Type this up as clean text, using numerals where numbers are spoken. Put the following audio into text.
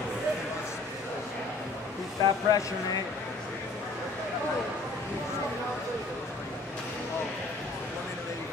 Keep that pressure, Nate.